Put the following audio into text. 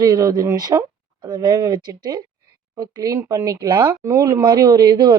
20 நிமிஷம் அதை வேக வச்சுட்டு இப்போ க்ளீன் பண்ணிக்கலாம். நூல் மாதிரி ஒரு இது.